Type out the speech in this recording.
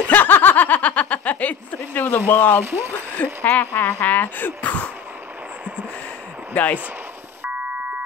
It's with a bomb. Ha ha ha. Nice.